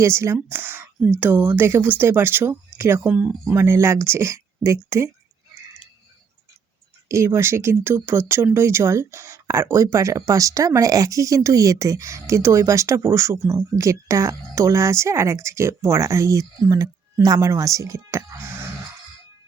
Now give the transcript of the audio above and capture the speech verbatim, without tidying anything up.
গিয়েছিলাম, তো দেখে বুঝতেই পারছো কীরকম মানে লাগছে দেখতে। এই পাশে কিন্তু প্রচণ্ডই জল, আর ওই পাশটা মানে একই কিন্তু ইয়েতে, কিন্তু ওই পাশটা পুরো শুকনো, গেটটা তোলা আছে আর একদিকে বড়া ইয়ে মানে নামানো আছে গেটটা।